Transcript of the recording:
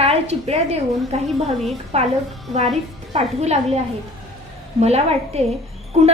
टाळ चिपळ्या देऊन काही भाविक पालक वारीत पाठवू लागले आहेत. मला वाटते.